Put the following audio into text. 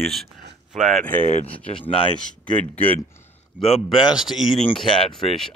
Flatheads, just nice, good, good. The best eating catfish.